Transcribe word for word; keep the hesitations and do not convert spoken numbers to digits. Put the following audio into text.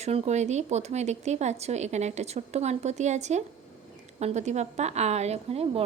করে দিই। প্রথমে দেখতেই পাচ্ছ এখানে একটা ছোট্ট গণপতি আছে, গণপতি বাপ্পা, আর ওখানে বড়।